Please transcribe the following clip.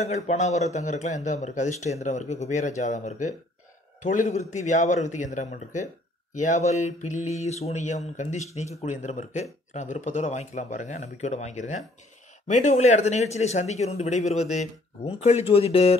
பணம் வர தங்க இருக்கலாம் எந்திரம் இருக்குது, அதிர்ஷ்ட எந்திரம் இருக்குது, குபேர ஜாதகம் இருக்குது, தொழில் விருத்தி வியாபார விருத்தி எந்திரம் இருக்குது, ஏவல் பில்லி சூனியம் கந்திஷ்டி நீக்கக்கூடிய எந்திரம் இருக்குது. நான் விருப்பத்தோடு வாங்கிக்கலாம் பாருங்கள், நம்பிக்கையோடு வாங்கிக்கிறேங்க. மீண்டும் உங்களை அடுத்த நிகழ்ச்சியிலே சந்திக்கிறோம். விடைபெறுவது உங்கள் ஜோதிடர்.